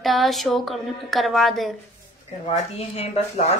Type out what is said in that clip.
Show करवा दें। करवा दिए हैं बस लास्ट।